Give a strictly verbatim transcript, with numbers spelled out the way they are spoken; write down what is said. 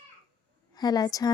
ह्याला छान.